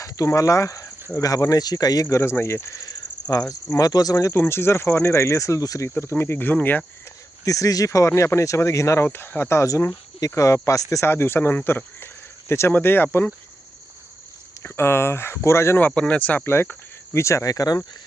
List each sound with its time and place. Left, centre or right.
0.3 s speech: left
2.3 s speech: left
2.8 s a sound: left
3.8 s speech: left
4.4 s speech: left
6.0 s speech: left
7.4 s speech: left
9.0 s speech: left
11.0 s speech: left
14.6 s speech: left
16.0 s speech: centre
16.5 s speech: left